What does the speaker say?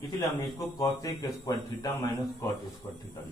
इसलिए हमने इसको cosec square theta minus cot square theta।